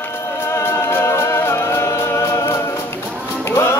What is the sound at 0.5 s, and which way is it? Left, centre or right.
Music, left.